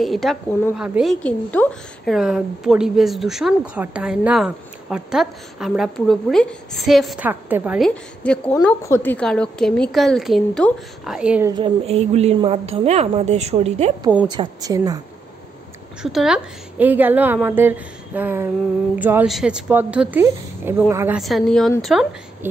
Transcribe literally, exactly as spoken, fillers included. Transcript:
এটা কোনোভাবেই কিন্তু পরিবেশ দূষণ ঘটায় না। অর্থাৎ আমরা পুরোপুরি সেফ থাকতে পারি যে কোনো ক্ষতিকারক কেমিক্যাল কিন্তু এর এইগুলির মাধ্যমে আমাদের শরীরে পৌঁছাচ্ছে না। সুতরাং এই গেল আমাদের জলসেচ পদ্ধতি এবং আগাছা নিয়ন্ত্রণ।